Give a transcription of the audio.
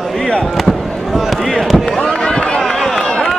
Via! Via!